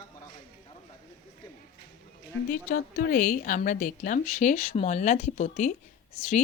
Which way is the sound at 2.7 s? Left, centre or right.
Left.